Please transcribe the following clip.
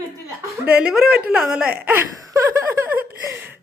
Delivery പറ്റില്ല എന്നല്ലേ?